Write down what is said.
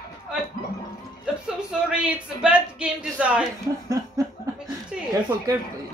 I'm so sorry, it's a bad game design. Careful, careful.